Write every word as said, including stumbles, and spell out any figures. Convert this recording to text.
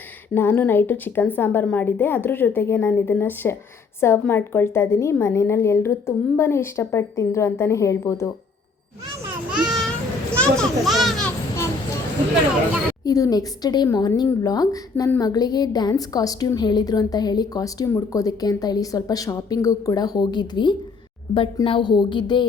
ನಾನು night chicken sambar ಮಾಡಿದ್ದೆ, ಅದ್ರ ಜೊತೆಗೆ ನಾನು ಇದನ್ನು ಶ ಸರ್ವ್ ಮಾಡ್ಕೊಳ್ತಾ ಇದ್ದೀನಿ. ಮನೆಯಲ್ಲಿ ಎಲ್ಲರೂ ತುಂಬಾ ಇಷ್ಟಪಟ್ಟು ತಿಂದರು ಅಂತಲೇ ಹೇಳ್ಬೋದು. ಇದು next day morning vlog. ನನ್ನ ಮಗಳಿಗೆ ಡ್ಯಾನ್ಸ್ ಕಾಸ್ಟ್ಯೂಮ್ ಹೇಳಿದರು ಅಂತ ಹೇಳಿ ಕಾಸ್ಟ್ಯೂಮ್ ಹುಡ್ಕೋದಕ್ಕೆ ಅಂತ ಹೇಳಿ ಸ್ವಲ್ಪ ಶಾಪಿಂಗು ಕೂಡ ಹೋಗಿದ್ವಿ. ಬಟ್ ನಾವು ಹೋಗಿದ್ದೇ.